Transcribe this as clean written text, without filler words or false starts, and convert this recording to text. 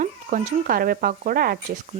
కొంచెం కరివేపాకు కూడా యాడ్ చేసుకుందాం.